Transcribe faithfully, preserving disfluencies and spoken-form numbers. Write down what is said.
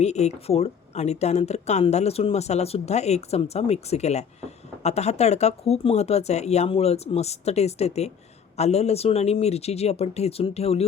मी एक फोड आणि त्यानंतर कांदा लसूण मसालासुद्धा एक चमचा मिक्स केला आहे. आता हा तडका खूप महत्त्वाचा आहे, यामुळंच मस्त टेस्ट येते. आलं लसूण आणि मिरची जी आपण ठेचून ठेवली.